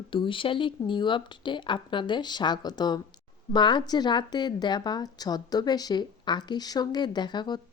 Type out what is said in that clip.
দুই শালিক নিউ আপডেটে আপনাদের স্বাগতম। মাঝ রাতে দেবা ছদ্মবেশে আখির সঙ্গে দেখা করতে।